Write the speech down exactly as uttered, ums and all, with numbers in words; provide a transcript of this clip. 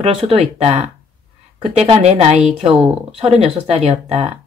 그럴 수도 있다. 그때가 내 나이 겨우 서른여섯 살이었다.